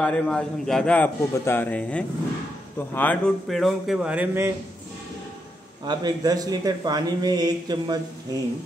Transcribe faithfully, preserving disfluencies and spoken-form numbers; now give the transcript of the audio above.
बारे में आज हम ज़्यादा आपको बता रहे हैं। तो हार्डवुड पेड़ों के बारे में आप एक दस लीटर पानी में एक चम्मच हींग।